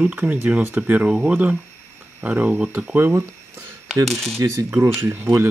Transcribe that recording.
Шутками 91 года. Орел вот такой вот. Следующие 10 грошей более.